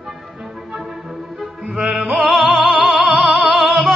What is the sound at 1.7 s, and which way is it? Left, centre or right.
Music, right.